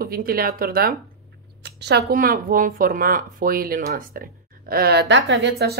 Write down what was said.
Cu ventilator, da? Și acum vom forma foile noastre. Dacă aveți așa